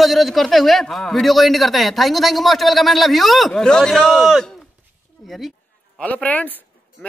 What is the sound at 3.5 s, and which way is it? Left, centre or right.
Speech, centre.